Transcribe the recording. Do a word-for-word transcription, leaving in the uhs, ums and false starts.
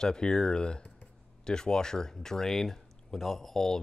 Up here, the dishwasher drain with all of